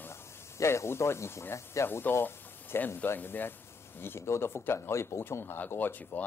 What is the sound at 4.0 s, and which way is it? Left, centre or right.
Speech, left.